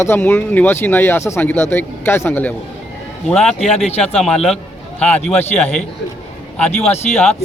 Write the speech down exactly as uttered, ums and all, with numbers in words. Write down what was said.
मूळ निवासी नाही असं सांगितलं जातं, काय सांगाल यावर? मुळात या देशाचा मालक हा आदिवासी आहे. आदिवासी हा.